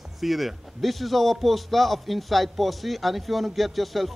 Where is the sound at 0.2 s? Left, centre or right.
Centre.